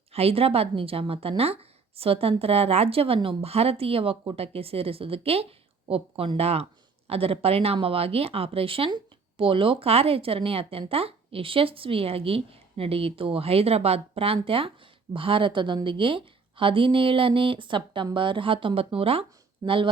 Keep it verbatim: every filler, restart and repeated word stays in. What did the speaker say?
ಹೈದರಾಬಾದ್ ನಿಜಾಮ ತನ್ನ ಸ್ವತಂತ್ರ ರಾಜ್ಯವನ್ನು ಭಾರತೀಯ ಒಕ್ಕೂಟಕ್ಕೆ ಸೇರಿಸೋದಕ್ಕೆ ಒಪ್ಕೊಂಡ. ಅದರ ಪರಿಣಾಮವಾಗಿ ಆಪರೇಷನ್ ಪೋಲೋ ಕಾರ್ಯಾಚರಣೆ ಅತ್ಯಂತ ಯಶಸ್ವಿಯಾಗಿ ನಡೆಯಿತು. ಹೈದರಾಬಾದ್ ಪ್ರಾಂತ್ಯ ಭಾರತದೊಂದಿಗೆ ಹದಿನೇಳನೇ ಸೆಪ್ಟೆಂಬರ್ ಹತ್ತೊಂಬತ್ತು ನೂರ ನಲವತ್ತು.